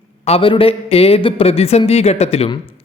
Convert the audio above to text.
അവരുടെ ഏത് പ്രതിസന്ധി ഘട്ടത്തിലും.